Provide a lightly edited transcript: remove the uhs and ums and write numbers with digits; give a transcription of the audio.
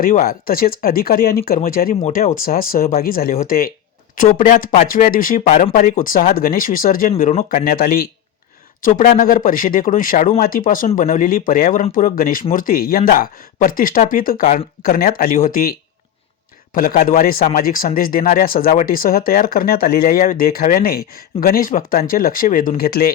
परिवार तसेच अधिकारी आणि कर्मचारी मोठ्या उत्साहात सहभागी झाले होते. चोपड्यात पाचव्या दिवशी पारंपरिक उत्साहात गणेश विसर्जन मिरवणूक काढण्यात आली. चोपडा नगर परिषदेकडून शाडू मातीपासून बनवलेली पर्यावरणपूरक गणेश मूर्ती यंदा प्रतिष्ठापित करण्यात आली होती. फलकाद्वारे सामाजिक संदेश देणाऱ्या सजावटीसह तयार करण्यात आलेल्या या देखाव्याने गणेश भक्तांचे लक्ष वेधून घेतले.